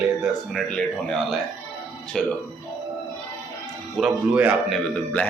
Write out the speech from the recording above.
10 minute late होने वाला है। चलो, पूरा ब्लू है आपने भी तो ब्लैक।